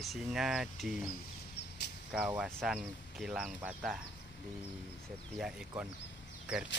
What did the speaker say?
Posisinya di kawasan Kilang Patah di Setia Icon Garden.